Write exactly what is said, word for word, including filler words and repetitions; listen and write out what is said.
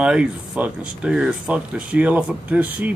He's a fucking steer as fuck the she-elephant till she.